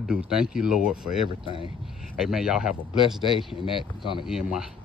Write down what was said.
Do. Thank you, Lord, for everything. Amen. Y'all have a blessed day, and that's gonna end my